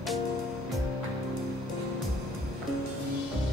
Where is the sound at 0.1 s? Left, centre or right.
Left.